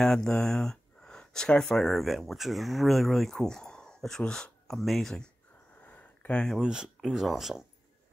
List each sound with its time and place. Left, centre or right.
0.0 s speech: centre
5.9 s a sound: centre
6.6 s speech: centre